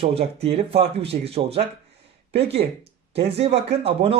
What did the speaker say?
Olacak diyelim. Farklı bir çekiliş olacak. Peki, kendinize iyi bakın. Abone